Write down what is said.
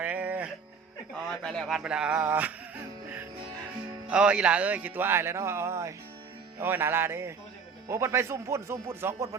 โอ้ย ไปแล้ว ผ่านไปแล้ว โอ้ย อีหล่าเอ้ย ขี้ตั๋วอ้ายแล้วเนาะ โอ้ย โอ้ย น่ารักเด้ โอ้ เพิ่นไปซุ่มพุ้น ซุ่มพุ้น สองคนเพิ่